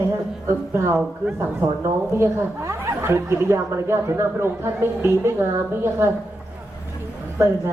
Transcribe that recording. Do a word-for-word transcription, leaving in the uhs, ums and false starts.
เออเปล่าคือสั่งสอนน้องพี่ค่ะ คือกิริยามารยาทต่อหน้าพระองค์ท่านไม่ดีไม่งามพี่ค่ะ ไม่เป็นไร